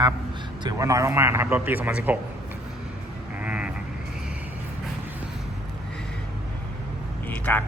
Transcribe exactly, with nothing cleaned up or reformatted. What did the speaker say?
ครับ ถือว่าน้อยมากๆนะครับ รถปี สองพันสิบหก อืม มีการ